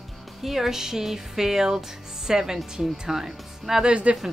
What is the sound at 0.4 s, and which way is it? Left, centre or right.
Speech, centre.